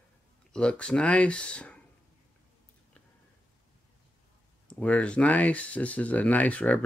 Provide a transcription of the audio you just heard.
Looks nice. Wears nice. This is a nice rubber.